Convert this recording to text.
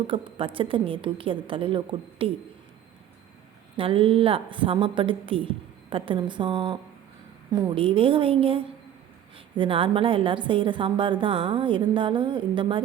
Cup பச்சை தண்ணியை தூக்கி அதை தலையில் கொட்டி நல்லா சமப்படுத்தி 10 நிமிஷம் மூடி வேக வைங்க. இது நார்மலாக எல்லோரும் செய்கிற சாம்பார் தான். இருந்தாலும் இந்த மாதிரி.